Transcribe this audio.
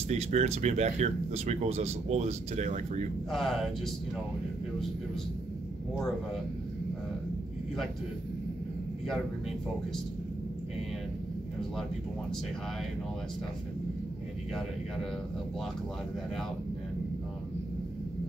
The experience of being back here this week, what was today like for you? Just, you know, it was more of a, you got to remain focused, and there's a lot of people wanting to say hi and all that stuff, and you gotta block a lot of that out, and then.